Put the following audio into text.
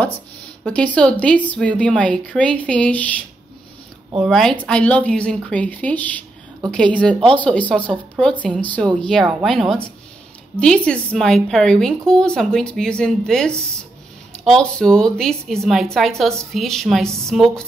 Okay, so this will be my crayfish. All right, I love using crayfish. Okay, it's also a source of protein, so yeah, why not? This is my periwinkles. I'm going to be using this. Also, this is my Titus fish, my smoked.